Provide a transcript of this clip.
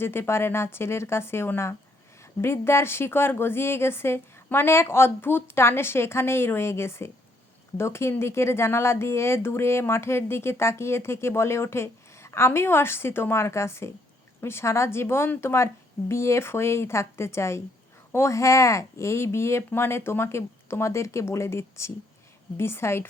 যেতে পারে না, ছেলের কাছেও না। বৃদ্ধার শিকড় গজিয়ে গেছে, মানে এক অদ্ভুত টানে সে এখানেই রয়ে গেছে। দক্ষিণ দিকের জানালা দিয়ে দূরে মাঠের দিকে তাকিয়ে থেকে বলে ওঠে, আমিও আসছি তোমার কাছে। আমি সারা জীবন তোমার বিএফ হয়েই থাকতে চাই। ও হ্যাঁ, এই বিএফ মানে তোমাদেরকে বলে দিচ্ছি, বিসাইড।